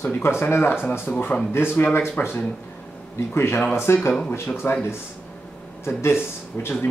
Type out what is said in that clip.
So the question is asking us to go from this way of expressing the equation of a circle, which looks like this, to this, which is the